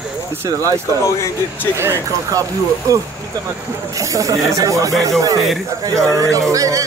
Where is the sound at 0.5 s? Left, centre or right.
Right.